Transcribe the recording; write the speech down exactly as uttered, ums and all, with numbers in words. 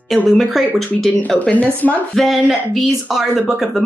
Illumicrate, which we didn't open this month. Then these are the book of the